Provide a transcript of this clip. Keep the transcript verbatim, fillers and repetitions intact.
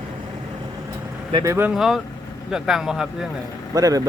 ได้ไปเบิ่งเขาเลือกตั้งบ่ครับเรื่องไหน บ่ได้ไป